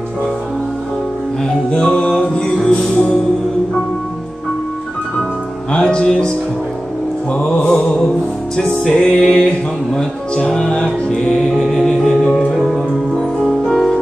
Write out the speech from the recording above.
I love you. I just called to say how much I care.